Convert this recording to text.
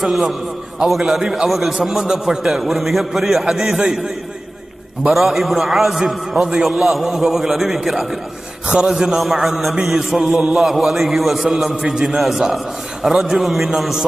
வஸல்லம் அவர்கள் சம்பந்தப்பட்ட ஒரு மிகப்பெரிய ஹதீஸை பரா இப்னு ஆசிப் ரலியல்லாஹு அன்ஹு அவர்கள் அறிவிக்கிறார்கள். خرجنا مع النبي صلى الله عليه وسلم في جنازة رجل من.